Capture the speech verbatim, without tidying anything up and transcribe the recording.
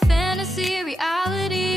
Fantasy, reality.